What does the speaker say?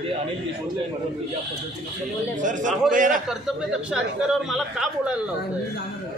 अनिल देशमुख यांच्यावरती ज्या पद्धतीने अहो, एवढ्या कर्तव्यदक्ष अधिकाऱ्यावर मला का बोलायला लावताय?